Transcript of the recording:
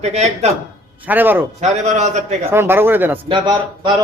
টাকা একদম। 12.5। 12,500 টাকা। সমান 12 করে দেন আজকে। না, 12।